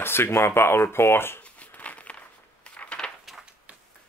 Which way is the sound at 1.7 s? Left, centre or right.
Left.